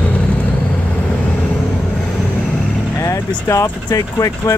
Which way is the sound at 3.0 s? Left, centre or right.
Left.